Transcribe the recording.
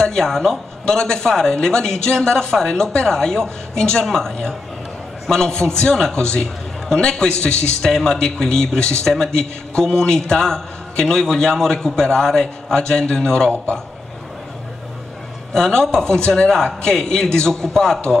Italiano dovrebbe fare le valigie e andare a fare l'operaio in Germania. Ma non funziona così. Non è questo il sistema di equilibrio, il sistema di comunità che noi vogliamo recuperare agendo in Europa. L'Europa funzionerà che il disoccupato